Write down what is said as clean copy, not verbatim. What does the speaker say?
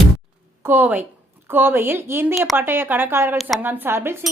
கோவையில் இந்திய பட்டய கணக்காளர்கள் சங்கம் சார்பில்.